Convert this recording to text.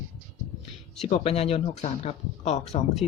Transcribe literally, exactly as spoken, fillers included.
สิบหก กันยายน หกสาม ครับ ออก สองสี่